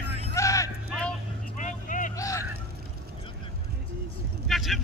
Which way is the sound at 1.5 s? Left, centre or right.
Left.